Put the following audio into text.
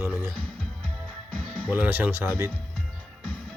Ano niya. Wala na siyang sabit.